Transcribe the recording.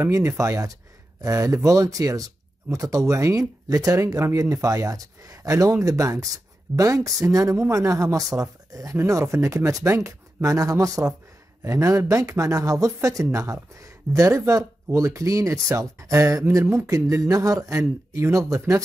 رمي النفايات. Volunteers متطوعين، littering رمي النفايات. Along the banks. Banks هنا مو معناها مصرف، إحنا نعرف ان كلمة بنك معناها مصرف، هنا البنك معناها ضفة النهر. The river will clean itself. من الممكن للنهر أن ينظف نفسه.